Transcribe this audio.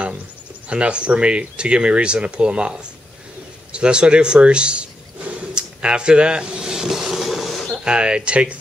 Enough for me to give me reason to pull them off. So that's what I do first. After that, I take